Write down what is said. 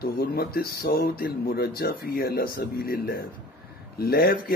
तो हुर्मत सौतिल मुरज्जा फी अला सबील लहव, लहव के।